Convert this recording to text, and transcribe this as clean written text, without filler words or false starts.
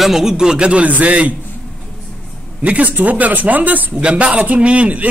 موجود جوه الجدول إزاي؟ Next hop يا باشمهندس، وجنبها على طول مين؟